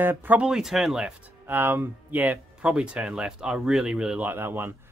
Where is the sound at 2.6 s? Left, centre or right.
Centre.